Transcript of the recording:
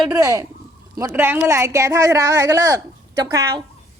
เรื่อยๆหมดแรงเมื่อไหร่แก่เท่าชราเมื่อไหร่ก็เลิก จบข่าว